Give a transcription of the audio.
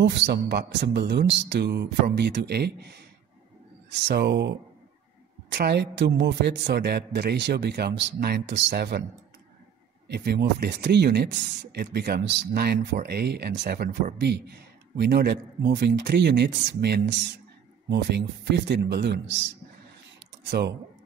Move some balloons from B to A. So try to move it so that the ratio becomes 9 to 7. If we move these 3 units, it becomes 9 for A and 7 for B. We know that moving 3 units means moving 15 balloons. So